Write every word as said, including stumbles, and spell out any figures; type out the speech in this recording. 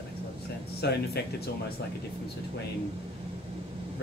That makes a lot of sense. So in effect, it's almost like a difference between